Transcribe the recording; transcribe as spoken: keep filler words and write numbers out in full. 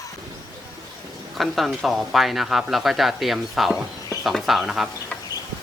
ขั้นตอนต่อไปนะครับ เราก็จะเตรียมเสาสองเสานะครับ